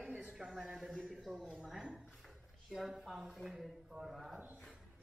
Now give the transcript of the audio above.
The Strongman and the Beautiful Woman. Shell fountain with coral.